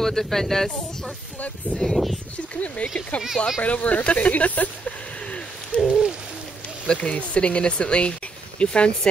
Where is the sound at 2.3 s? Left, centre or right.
Left.